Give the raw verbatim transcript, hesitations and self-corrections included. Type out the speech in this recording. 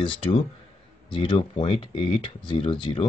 Is to zero point eight zero zero.